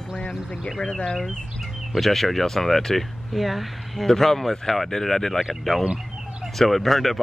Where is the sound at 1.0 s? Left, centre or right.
Centre.